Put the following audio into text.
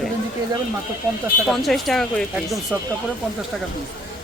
গেঞ্জি পেয়ে যাবেন মাত্র 50 টাকা। 50 টাকা করে পিস। একদম সফট কাপড়ে 50 টাকা পিস।